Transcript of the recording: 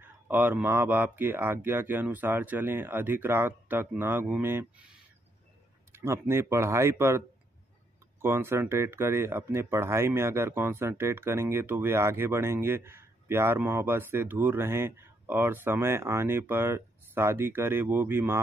और माँ बाप के आज्ञा के अनुसार चलें, अधिक रात तक ना घूमें, अपने पढ़ाई पर कंसंट्रेट करें। अपने पढ़ाई में अगर कंसंट्रेट करेंगे तो वे आगे बढ़ेंगे। प्यार मोहब्बत से दूर रहें और समय आने पर शादी करें, वो भी माँ।